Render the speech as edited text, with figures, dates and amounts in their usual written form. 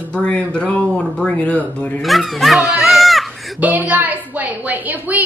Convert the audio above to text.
Brand, but I don't want to bring it up, but it ain't the And guys, wait. If we